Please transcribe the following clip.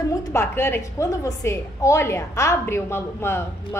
Muito bacana é que quando você olha, abre uma